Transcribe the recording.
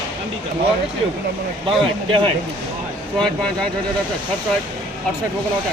62, 63, 64, 5, 8, 8, 68, 67, 68, 69.